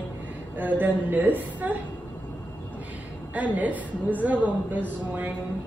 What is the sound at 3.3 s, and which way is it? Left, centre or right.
A woman's voice, centre.